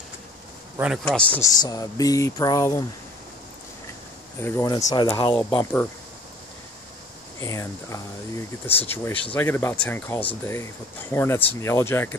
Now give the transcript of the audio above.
Run across this bee problem. They're going inside the hollow bumper, and you get the situations. I get about 10 calls a day with hornets and yellow jackets.